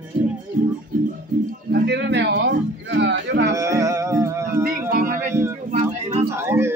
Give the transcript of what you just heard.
Ati nó nèo,